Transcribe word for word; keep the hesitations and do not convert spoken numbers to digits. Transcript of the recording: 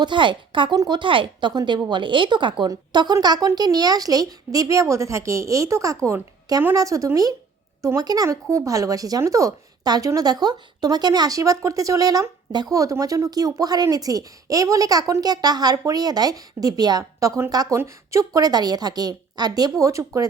কোথায় কাকন, কোথায়? তখন দেবু বলে, এই তো কাকন। তখন কাকনকে নিয়ে আসলেই দিব্যা বলতে থাকে, এই তো কাকন, কেমন আছো তুমি? তোমাকে না আমি খুব ভালোবাসি জানো তো, তার জন্য দেখো তোমাকে আমি আশীর্বাদ করতে চলে এলাম, দেখো তোমার জন্য কি উপহার এনেছি। এই বলে কাকনকে একটা হার পরিয়ে দেয় দিব্যা। তখন কাকন চুপ করে দাঁড়িয়ে থাকে আর দেবুও চুপ করে।